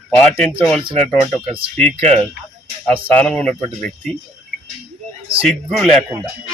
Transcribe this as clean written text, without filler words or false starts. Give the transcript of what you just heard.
పాటించవలసినటువంటి ఒక స్పీకర్, ఆ స్థానంలో ఉన్నటువంటి వ్యక్తి సిగ్గు లేకుండా.